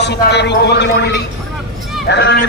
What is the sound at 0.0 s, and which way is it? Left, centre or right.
Speech, left.